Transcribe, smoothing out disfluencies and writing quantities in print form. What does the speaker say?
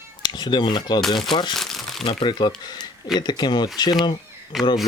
Сюди ми накладуємо фарш, наприклад, і таким от чином роблю.